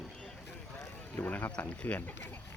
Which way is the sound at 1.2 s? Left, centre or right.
Left.